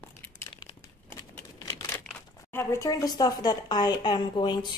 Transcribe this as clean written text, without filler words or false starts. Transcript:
I have returned the stuff that I am going